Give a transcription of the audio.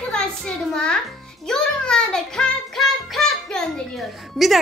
Arkadaşlarıma yorumlarda kalp kalp kalp gönderiyorum. Bir dakika.